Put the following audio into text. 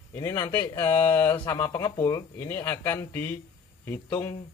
Ini nanti sama pengepul ini akan dihitung.